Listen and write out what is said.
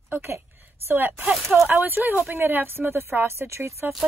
Okay, so at Petco, I was really hoping they'd have some of the frosted treats left, but